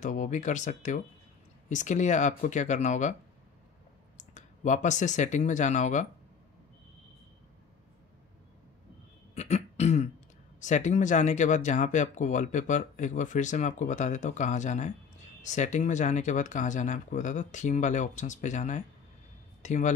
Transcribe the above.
तो वो भी कर सकते हो। इसके लिए आपको क्या करना होगा, वापस से सेटिंग में जाना होगा। सेटिंग में जाने के बाद जहाँ पे आपको वॉलपेपर, एक बार फिर से मैं आपको बता देता हूँ कहाँ जाना है। सेटिंग में जाने के बाद कहाँ जाना है आपको बता दूँ, थीम वाले ऑप्शंस पे जाना है। थीम वाले।